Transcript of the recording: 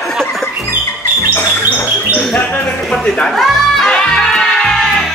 Partida.